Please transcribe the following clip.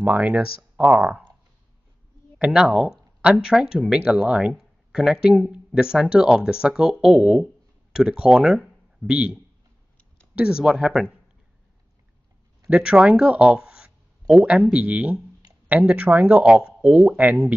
Minus R. And now, I'm trying to make a line connecting the center of the circle O to the corner B. This is what happened. The triangle of OMB and the triangle of ONB.